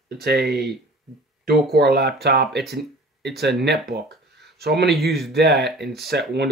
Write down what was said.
It's a dual core laptop. It's a netbook. So I'm going to use that and set Windows.